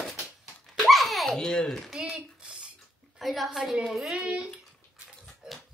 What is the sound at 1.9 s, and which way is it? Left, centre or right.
Speech, centre.